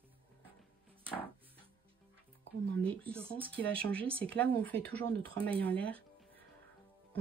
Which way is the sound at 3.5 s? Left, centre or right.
Centre.